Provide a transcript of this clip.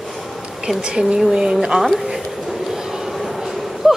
Continuing on.